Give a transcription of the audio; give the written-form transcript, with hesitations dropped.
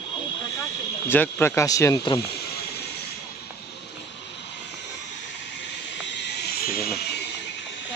जग प्रकाश यंत्रम.